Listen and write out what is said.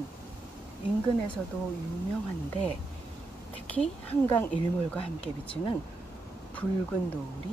인근에서도 유명한데 특히 한강 일몰과 함께 비치는 붉은 노을이.